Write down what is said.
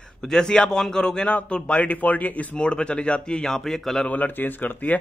तो जैसे ही आप ऑन करोगे ना तो बाय डिफॉल्ट ये इस मोड पे चली जाती है। यहाँ पे ये कलर वलर चेंज करती है।